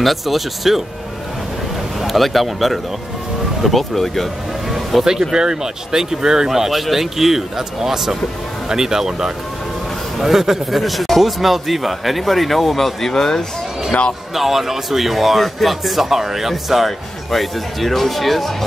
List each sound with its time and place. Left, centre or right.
0.0 s a man's voice: centre
2.0 s a man's voice: centre
4.6 s a sound: centre
5.3 s speech: right
6.7 s a man's voice: centre
13.1 s speech: centre
13.9 s speech: left
14.3 s a man's voice: centre